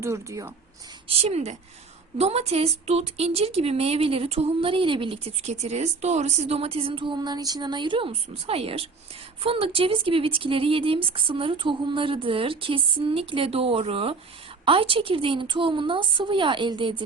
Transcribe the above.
Diyor. Şimdi domates, dut, incir gibi meyveleri tohumları ile birlikte tüketiriz. Doğru, siz domatesin tohumlarını içinden ayırıyor musunuz? Hayır. Fındık, ceviz gibi bitkileri yediğimiz kısımları tohumlarıdır. Kesinlikle doğru. Ay çekirdeğinin tohumundan sıvı yağ elde edilir.